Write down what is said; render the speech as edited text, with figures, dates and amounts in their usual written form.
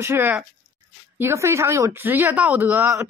是一个非常有职业道德。